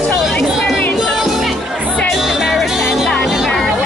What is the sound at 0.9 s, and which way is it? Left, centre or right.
Music, centre.